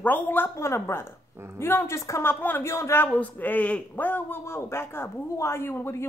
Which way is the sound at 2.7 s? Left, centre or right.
Left.